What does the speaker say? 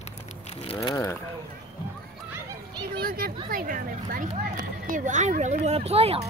All right. Take a look at the playground, everybody. Dude, I really want to play on.